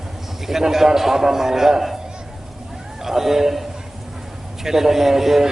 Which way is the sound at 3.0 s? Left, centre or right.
Centre.